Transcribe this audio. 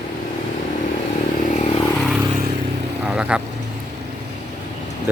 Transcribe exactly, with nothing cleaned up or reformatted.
เอาละครับ